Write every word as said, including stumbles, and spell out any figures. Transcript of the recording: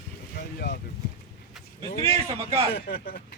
Бистріше, Макар!